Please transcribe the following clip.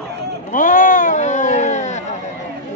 Oh.